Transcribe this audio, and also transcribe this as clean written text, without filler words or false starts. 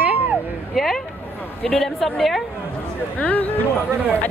Yeah? You do them something there? Mm-hmm.